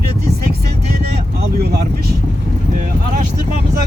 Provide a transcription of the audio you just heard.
Ücreti 80 TL alıyorlarmış. Araştırmamıza